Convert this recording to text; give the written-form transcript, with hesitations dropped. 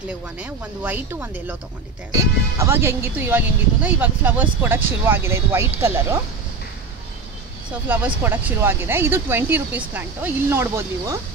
ಹೂವನೇ ಒಂದು ವೈಟು ಒಂದು ಎಲ್ಲೋ ತೊಗೊಂಡಿದ್ದೆ. ಅವಾಗ ಹೆಂಗಿತ್ತು ಇವಾಗ ಹೆಂಗಿತ್ತು ಅಂದರೆ ಇವಾಗ ಫ್ಲವರ್ಸ್ ಕೊಡೋಕ್ಕೆ ಶುರು ಆಗಿದೆ. ಇದು white colour, so flowers ಕೊಡೋಕ್ಕೆ ಶುರು ಆಗಿದೆ. ಇದು 20 ರುಪೀಸ್ ಪ್ಲಾಂಟು. ಇಲ್ಲಿ ನೋಡ್ಬೋದು ನೀವು.